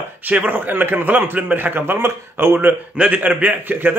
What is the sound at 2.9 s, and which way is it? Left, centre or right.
A man's voice, right.